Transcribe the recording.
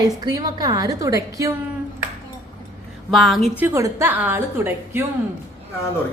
ഐസ്ക്രീമൊക്കെ ആര് തുടയ്ക്കും? വാങ്ങിച്ചു കൊടുത്ത ആള് തുടയ്ക്കും.